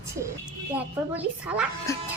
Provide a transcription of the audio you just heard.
একবার বলি সালা।